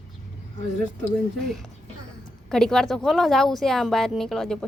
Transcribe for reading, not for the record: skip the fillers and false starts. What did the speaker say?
આજ રસ્તો બંધ છે. ઘડીક વાર તો ખોલો જ, આવું છે આમ બહાર નીકળવા દો.